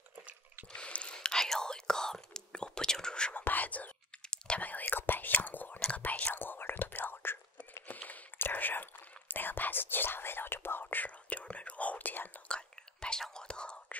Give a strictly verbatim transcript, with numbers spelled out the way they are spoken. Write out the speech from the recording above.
还有一个我不清楚什么牌子，他们有一个百香果，那个百香果味的特别好吃，但是那个牌子其他味道就不好吃了，就是那种齁甜的感觉。百香果特好吃。